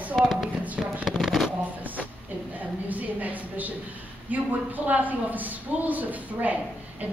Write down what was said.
Saw a reconstruction of her office in a museum exhibition. You would pull out the office spools of thread and